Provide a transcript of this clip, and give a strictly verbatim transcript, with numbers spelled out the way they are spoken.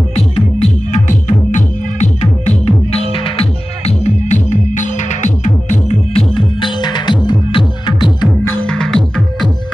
(no speech)